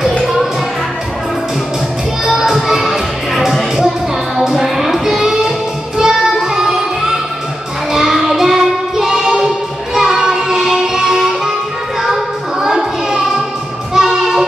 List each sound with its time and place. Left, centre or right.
2.2 s music: centre
7.9 s child singing: centre
9.9 s music: centre
12.6 s music: centre